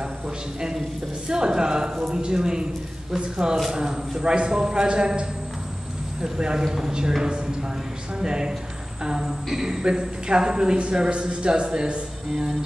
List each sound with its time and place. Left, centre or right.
1.3 s a man's voice: centre
6.2 s a man's voice: right
12.3 s music: centre